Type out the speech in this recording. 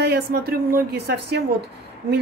Я смотрю, многие совсем вот.